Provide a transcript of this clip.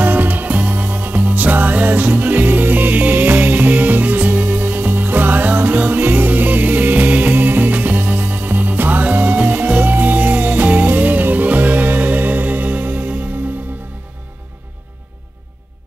Try as you please, cry on your knees, I will be looking away.